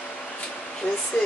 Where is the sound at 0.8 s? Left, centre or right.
Left.